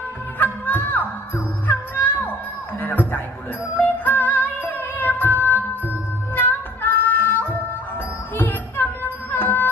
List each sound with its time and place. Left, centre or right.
0.4 s music: left
2.8 s speech: left
3.7 s music: left